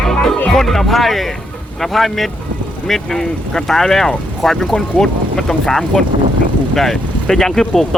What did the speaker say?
คนตะไคร้เม็ดหนึ่งก็ตายแล้วคอยเป็นคนขุดมันต้องสามคนปลูกถึงปลูกได้ เป็นหยังคือปลูก